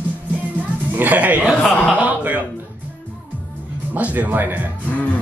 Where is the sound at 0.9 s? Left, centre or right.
Right.